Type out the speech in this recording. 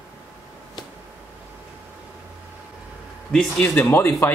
This is the modified